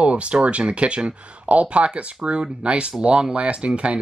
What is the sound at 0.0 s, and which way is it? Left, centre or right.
Speech, right.